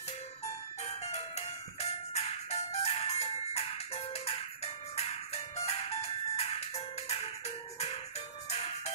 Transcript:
(no speech)